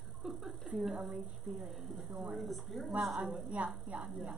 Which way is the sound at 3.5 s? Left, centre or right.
Right.